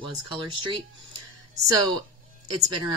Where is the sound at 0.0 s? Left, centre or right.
Centre.